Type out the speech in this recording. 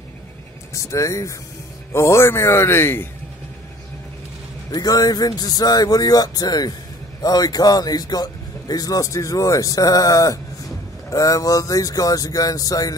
Steve? Ahoy, me hearty! Have you got anything to say? What are you up to? Oh, he can't. He's lost his voice. Well, these guys are going sailing.